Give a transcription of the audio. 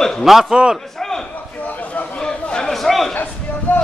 ناصر. مسعود. يا مسعود.